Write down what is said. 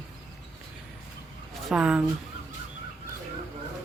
ฟาง